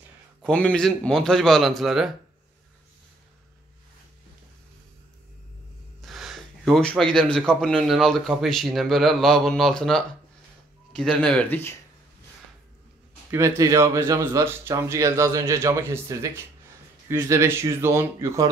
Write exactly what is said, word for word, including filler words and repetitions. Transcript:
Kombimizin montaj bağlantıları. Yoğuşma giderimizi kapının önünden aldık. Kapı eşiğinden böyle lavabonun altına giderine verdik. Bir metre ilave bacamız var. Camcı geldi, az önce camı kestirdik. yüzde beş, yüzde on yukarı.